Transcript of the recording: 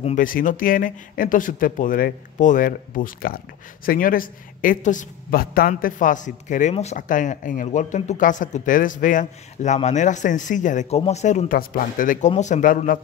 Un vecino tiene, entonces usted poder buscarlo. Señores, esto es bastante fácil. Queremos acá en el Huerto en tu Casa que ustedes vean la manera sencilla de cómo hacer un trasplante, de cómo sembrar una